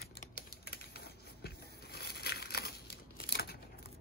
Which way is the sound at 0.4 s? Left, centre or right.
Left.